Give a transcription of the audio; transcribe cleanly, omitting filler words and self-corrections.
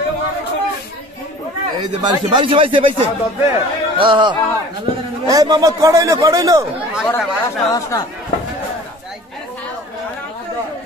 এই যে বাড়িছে বাড়িছে পাইছে পাইছে। হ্যাঁ হ্যাঁ। এই মামা কড়াইলো কড়াইলো।